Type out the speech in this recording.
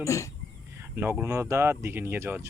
নগ্নতার দিকে নিয়ে যাওয়ার জন্য।